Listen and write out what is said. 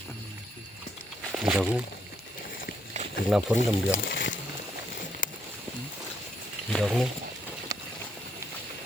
อีกดอกนึง ถึงน้ำฝนเหลื่อมๆ อีกดอกนึง